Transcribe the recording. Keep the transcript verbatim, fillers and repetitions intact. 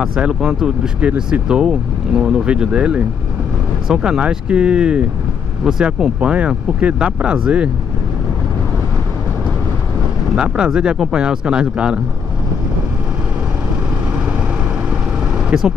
Marcelo quanto dos que ele citou no, no vídeo dele, são canais que você acompanha porque dá prazer. Dá prazer de acompanhar os canais do cara. Porque são